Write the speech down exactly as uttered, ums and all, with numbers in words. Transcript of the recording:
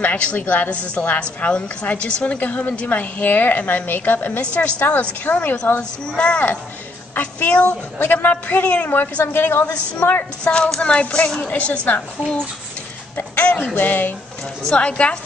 I'm actually glad this is the last problem because I just want to go home and do my hair and my makeup, and Mister Estella's killing me with all this math. I feel like I'm not pretty anymore because I'm getting all the smart cells in my brain. It's just not cool. But anyway, so I graphed